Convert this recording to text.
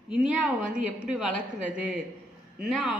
இனியாவை வந்து எப்படி வளர்க்குறது, என்ன.